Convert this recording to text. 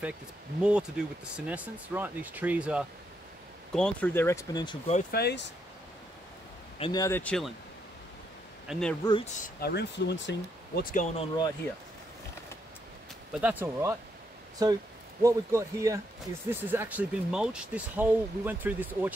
It's more to do with the senescence, right? These trees are gone through their exponential growth phase and now they're chilling. And their roots are influencing what's going on right here. But that's all right. So what we've got here is this has actually been mulched. This whole, we went through this orchard.